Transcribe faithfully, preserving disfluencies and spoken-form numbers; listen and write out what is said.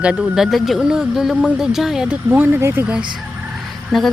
Gadu dadadya uneg lulumang dajay adut bunga na dito, guys. Nagadu.